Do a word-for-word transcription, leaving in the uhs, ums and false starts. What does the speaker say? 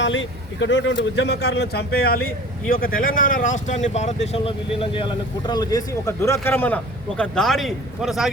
ఇక్కడ ఉన్నటువంటి ఉద్యమకారులను చంపేయాలి, ఈ యొక్క తెలంగాణ రాష్ట్రాన్ని భారతదేశంలో విలీనం చేయాలని కుట్రలు చేసి ఒక దురక్రమణ, ఒక దాడి కొనసాగి.